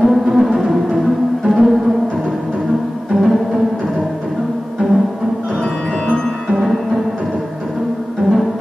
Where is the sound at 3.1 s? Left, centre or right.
Centre.